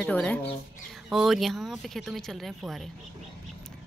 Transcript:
हो रहा है और यहाँ पे खेतों में चल रहे हैं फुहारे।